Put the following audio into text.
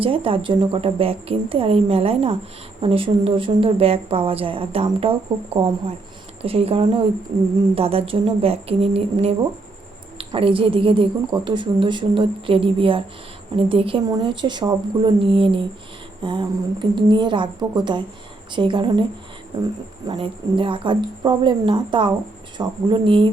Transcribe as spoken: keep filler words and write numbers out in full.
যায়, তার জন্য কটা ব্যাগ কিনতে। আর এই মেলায় না মানে সুন্দর সুন্দর ব্যাগ পাওয়া যায় আর দামটাও খুব কম হয়, তো সেই কারণে ওই দাদার জন্য ব্যাগ কিনে নেব। আর এই যে এদিকে দেখুন কত সুন্দর সুন্দর টেডি বিয়ার, মানে দেখে মনে হচ্ছে সবগুলো নিয়ে নিই, কিন্তু নিয়ে রাখবো কোথায়, সেই কারণে মানে রাখার প্রবলেম না, তাও সবগুলো নিয়েই।